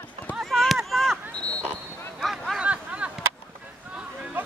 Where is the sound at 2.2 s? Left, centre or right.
Centre.